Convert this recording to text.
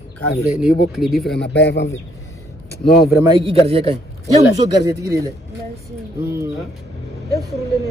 K'a filɛ, n'i bɛ bɔ tilebi fɛ ka na bayan fan fɛ. Non, vraiment, i garijɛgɛ ka ɲi. I ye muso garijɛgɛtigi de ye dɛ. Merci. E furulen.